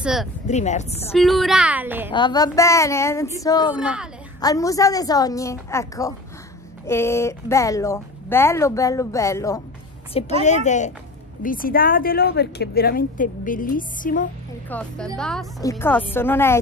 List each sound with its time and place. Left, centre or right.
0.0 s speech: centre
0.5 s a woman's voice: left
1.1 s a woman's voice: centre
2.0 s speech: centre
3.7 s a woman's voice: centre
4.4 s speech: centre
10.4 s a woman's voice: left
14.7 s a woman's voice: centre